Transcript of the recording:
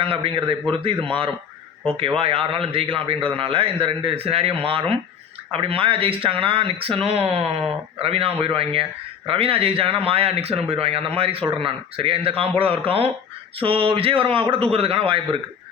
அப்படிங்கிறதை பொறுத்து இது மாறும். ஓகேவா? யாருனாலும் ஜெயிக்கலாம் அப்படின்றதுனால இந்த ரெண்டு சினாரியோ மாறும். அப்படி மாயா ஜெயிச்சிட்டாங்கன்னா நிக்சனும் ரவீனாவும் போயிடுவாங்க. ரவீனா ஜெயிச்சாங்கன்னா மாயா நிக்சனும் போயிடுவாங்க. அந்த மாதிரி சொல்கிறேன் நான். சரியா? இந்த காம்போல தான் இருக்கும். ஸோ விஜய் வர்மா கூட தூக்குறதுக்கான வாய்ப்பு இருக்குது.